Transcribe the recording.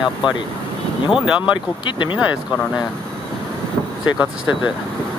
やっぱり日本であんまり国旗って見ないですからね、生活してて。